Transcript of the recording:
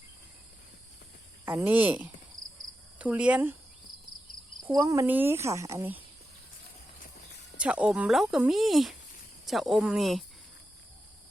อันนี้ ทุเรียน พวงมณีค่ะ อันนี้ ชะอมแล้วก็มี ชะอมนี่